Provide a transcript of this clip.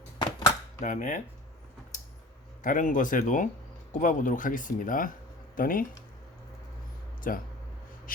그 다음에 다른 것에도 꼽아 보도록 하겠습니다. 했더니 자,